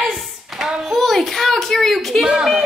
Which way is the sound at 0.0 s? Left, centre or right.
Centre.